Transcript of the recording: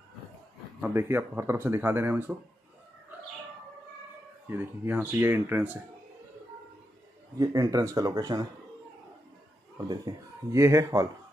अब देखिए आपको हर तरफ से दिखा दे रहे हैं हम इसको। ये देखिए यहाँ से ये एंट्रेंस है, ये एंट्रेंस का लोकेशन है। और देखिए ये है हॉल।